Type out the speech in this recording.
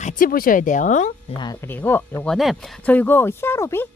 같이 보셔야 돼요. 자, 그리고 요거는 저 이거 히아로비?